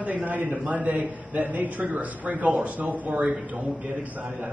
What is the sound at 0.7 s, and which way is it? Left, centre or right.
A man's voice, right.